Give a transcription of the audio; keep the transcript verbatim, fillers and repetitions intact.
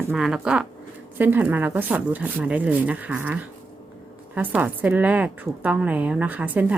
มาแล้วก็เส้นถัดมาเราก็สอดรูถัดมาได้เลยนะคะ ถ้าสอดเส้นแรกถูกต้องแล้วนะคะ เส้นถัด